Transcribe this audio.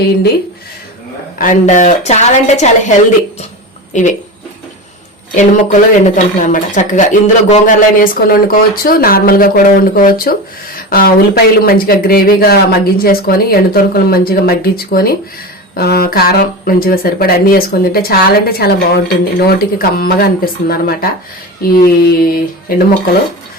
చేయండి. అండ్ చాలా అంటే చాలా హెల్దీ ఇవి ఎండు ముక్కలు, ఎండు తునకలు అనమాట. చక్కగా ఇందులో గోంగూరలైన వేసుకొని వండుకోవచ్చు, నార్మల్గా కూడా వండుకోవచ్చు. ఉల్లిపాయలు మంచిగా గ్రేవీగా మగ్గించేసుకొని, ఎండు తునకలు మంచిగా మగ్గించుకొని, కారం మంచిగా సరిపడా అన్నీ వేసుకొని తింటే చాలా అంటే చాలా బాగుంటుంది. నోటికి కమ్మగా అనిపిస్తుంది అనమాట ఈ ఎండు ముక్కలు.